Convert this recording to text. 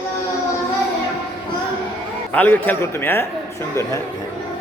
ভালো করে খেয়াল করো তুমি, হ্যাঁ সুন্দর, হ্যাঁ হ্যাঁ।